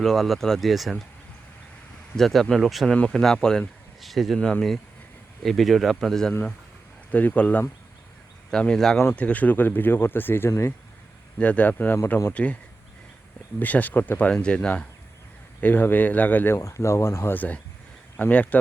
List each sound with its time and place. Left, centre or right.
0.0 s speech: centre
2.1 s speech: centre
4.4 s speech: centre
5.4 s speech: centre
7.1 s speech: centre
8.4 s speech: centre
9.0 s speech: centre
13.6 s speech: left
15.6 s speech: left
16.6 s speech: left
17.3 s speech: centre